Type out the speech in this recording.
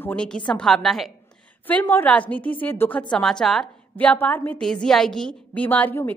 होने की संभावना है। फिल्म और राजनीति से दुखद समाचार, व्यापार में तेजी आएगी, बीमारियों में।